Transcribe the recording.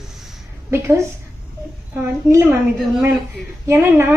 Because இல்லை ma'am, இது உண்மை. ஏன்னா நான்.